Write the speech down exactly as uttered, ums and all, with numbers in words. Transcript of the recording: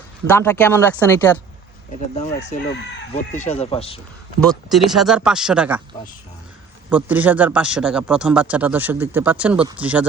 দামটা কেমন রাখছেন এটার? এটার দাম রাখছে হলো বত্রিশ হাজার পাঁচশো। বত্রিশ হাজার পাঁচশো টাকা। পাঁচশো। বত্রিশ হাজার পাঁচশো টাকা প্রথম বাচ্চাটা দর্শক দেখতে পাচ্ছেন, বত্রিশ হাজার।